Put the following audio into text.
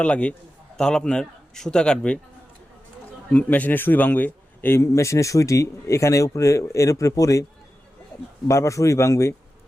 লাগে তাহলে আপনার সুতা কাটবে, মেশিনের সুই ভাঙবে। এই মেশিনের সুইটি এখানে উপরে এর উপরে পড়ে বারবার সুই ভাঙবে।